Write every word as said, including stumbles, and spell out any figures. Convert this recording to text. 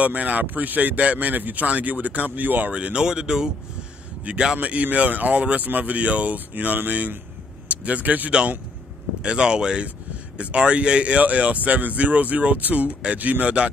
Man, I appreciate that, man. If you're trying to get with the company, you already know what to do. You got my email and all the rest of my videos. You know what I mean? Just in case you don't, as always, it's R E A L L seven zero zero two at gmail dot com.